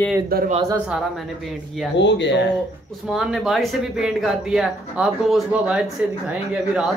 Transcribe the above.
ये दरवाज़ा सारा मैंने पेंट किया है, हो गया है। तो उस्मान ने बाहर से भी पेंट कर दिया है, आपको वो सुबह बाहर से दिखाएंगे, अभी रात।